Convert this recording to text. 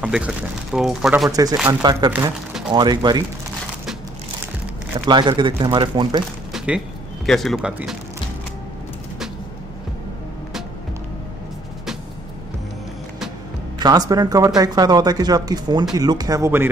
आप देख सकते हैं। तो फटाफट से इसे अनपैक करते हैं और एक बारी अप्लाई करके देखते हैं हमारे फ़ोन पे कि कैसी लुक आती है। ट्रांसपेरेंट कवर का एक फ़ायदा होता है कि जो आपकी फ़ोन की लुक है वो बनी।